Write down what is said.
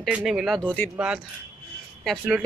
नहीं मिला 2-3 बाद। एब्सोल्युटली।